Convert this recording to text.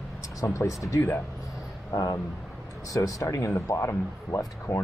Some place to do that. So starting in the bottom left corner.